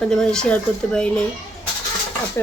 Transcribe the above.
আপনাদের মাঝে শেয়ার করতে পারি নাই। আপনারা।